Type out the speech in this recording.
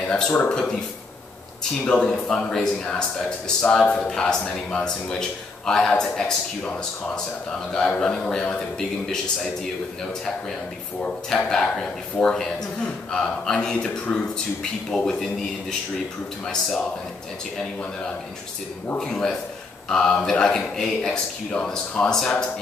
And I've sort of put the team building and fundraising aspect to the side for the past many months in which I had to execute on this concept. I'm a guy running around with a big ambitious idea with no tech background beforehand. I needed to prove to people within the industry, prove to myself and to anyone that I'm interested in working with that I can A, execute on this concept.